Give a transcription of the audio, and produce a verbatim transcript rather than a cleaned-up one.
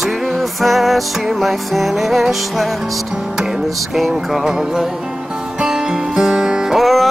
Too fast, you might finish last in this game called life.